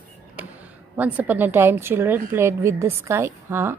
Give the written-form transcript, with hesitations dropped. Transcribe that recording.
Once upon a time children played with the sky. हाँ।